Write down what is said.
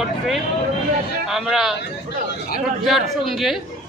আমরা শ্রদ্ধার সঙ্গে।